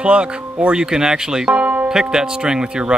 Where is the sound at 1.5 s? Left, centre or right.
Right.